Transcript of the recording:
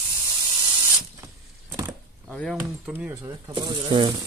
Había un tornillo que se había escapado ya. Sí.